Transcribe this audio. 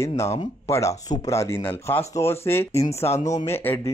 नाम पड़ा सुप्रारीनल। खासतौर से इंसानों में।